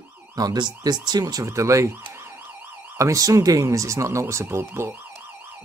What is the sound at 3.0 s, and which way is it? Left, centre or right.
Speech, right.